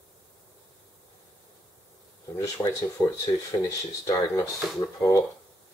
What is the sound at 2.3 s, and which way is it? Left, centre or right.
Speech, left.